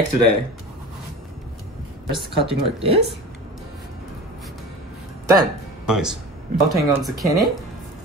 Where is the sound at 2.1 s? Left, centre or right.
Centre.